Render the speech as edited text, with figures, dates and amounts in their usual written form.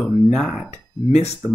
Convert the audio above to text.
Not miss the